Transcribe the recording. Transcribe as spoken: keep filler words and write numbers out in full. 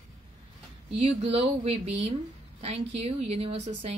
You glow, we beam. Thank you. Universe is saying.